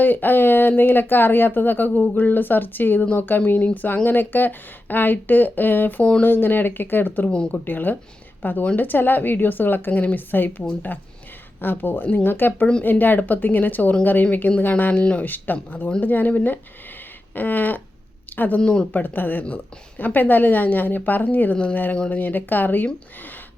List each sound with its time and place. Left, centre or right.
0.0 s speech: left
6.0 s speech: left
6.2 s speech: left
7.3 s speech: centre
7.5 s a woman's voice: left
18.6 s speech: centre
18.9 s speech: left
21.5 s speech: left
22.1 s speech: left